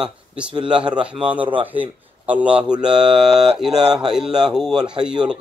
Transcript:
Bismi illaahi araxmaan araxiim. Allahu laa ilaaha ilaa huwa alxayu.